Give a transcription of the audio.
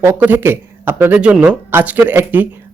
পক্ষ থেকে আপনাদের জন্য আজকের একটি